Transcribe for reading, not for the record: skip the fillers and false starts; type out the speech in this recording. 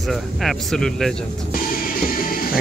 An absolute legend.